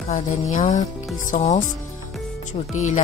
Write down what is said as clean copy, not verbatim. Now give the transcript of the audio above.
धनिया की सौंफ, छोटी।